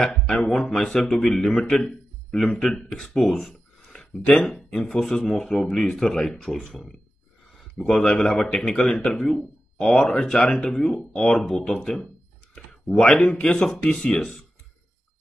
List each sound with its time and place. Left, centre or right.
0.4 s a man's voice: centre
3.9 s a sound: centre
4.8 s speech: centre
12.5 s a sound: centre
13.2 s speech: left
14.0 s speech: centre